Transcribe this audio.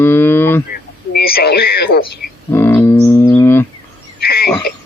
ม มี 256 5